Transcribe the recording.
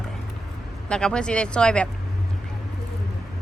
แล้วก็เพิ่นสิได้ซอยแบบ